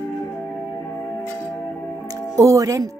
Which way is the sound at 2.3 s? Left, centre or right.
Right.